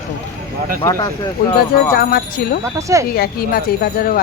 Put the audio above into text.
ওই বাজারে যা মাছ ছিল ঠিক একই মাছ এই বাজারেও।